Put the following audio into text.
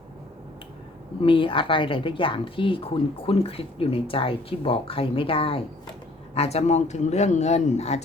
มีอะไรหลายๆอย่างที่คุณครุ่นคิดอยู่ในใจที่บอกใครไม่ได้ อาจจะมองถึงเรื่องเงินอาจ